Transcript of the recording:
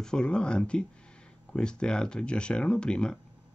Foro davanti, queste altre già c'erano prima.